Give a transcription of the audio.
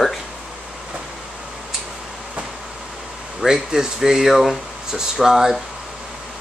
Rate this video, subscribe.